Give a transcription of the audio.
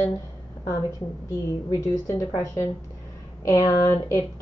It can be reduced in depression, and it